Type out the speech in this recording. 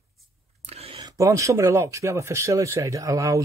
But on some of the locks, we have a facility that allows